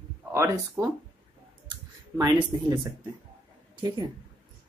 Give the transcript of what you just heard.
और इसको माइनस नहीं ले सकते, ठीक है।